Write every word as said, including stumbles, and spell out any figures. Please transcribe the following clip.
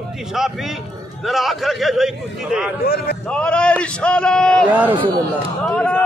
मुफ्ती साफी जरा आख रखे सही कुश्ती दे। नारा रिसालत या रसूल अल्लाह।